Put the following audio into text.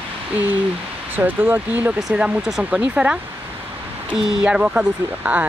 Y sobre todo aquí lo que se da mucho son coníferas y árboles